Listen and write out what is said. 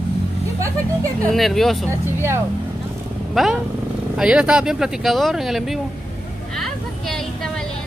¿Qué pasa aquí? ¿Qué estás? Nervioso. ¿Estás chiviado? ¿Va? Ayer estaba bien platicador en el en vivo. Ah, porque ahí estaba leyendo.